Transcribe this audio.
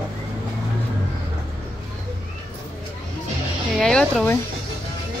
Ahí hay otro, ve.